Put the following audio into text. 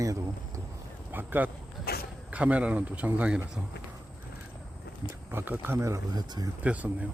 또 바깥 카메라는 또 정상이라서 바깥 카메라로 됐었네요.